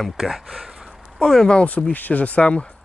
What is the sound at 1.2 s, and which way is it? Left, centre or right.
Speech, centre.